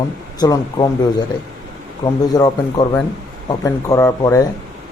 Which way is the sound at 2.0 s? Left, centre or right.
Centre.